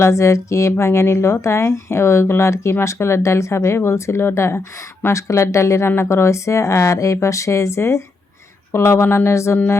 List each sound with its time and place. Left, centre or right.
0.0 s a woman's voice: left